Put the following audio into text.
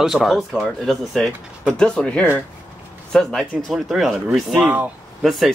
It's a postcard. It doesn't say. But this one here says 1923 on it. Received. Wow. Let's say.